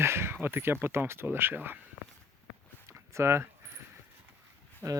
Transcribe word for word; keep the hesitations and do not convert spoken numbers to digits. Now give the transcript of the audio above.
Отаке потомство лишила. Це.